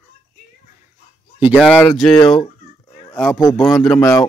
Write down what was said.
He got out of jail. Alpo bonded him out.